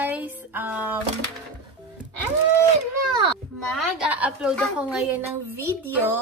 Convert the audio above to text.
Guys, no! Mag-a-upload ako ngayon ng video.